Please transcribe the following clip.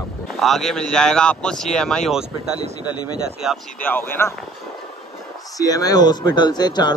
आगे मिल जाएगा आपको CMI hospital, इसी गली में जैसे आप सीधे आओगे ना, CMI hospital से 400।